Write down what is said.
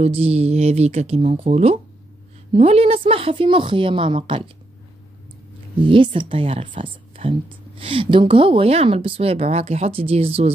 Mélodie هذيك كيما نقولوا، نولي نسمعها في مخي يا ماما. قال لي ياسر طيارة الفازة، فهمت؟ Donc هو يعمل بصوابعه هكا، يحط يديه الزوز.